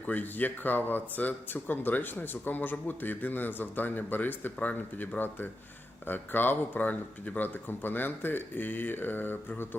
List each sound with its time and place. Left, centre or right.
0.0 s speech: left